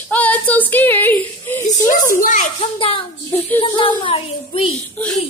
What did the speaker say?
Oh, that's so scary. This is why. Come down. Come down, Mario. Breathe. Breathe.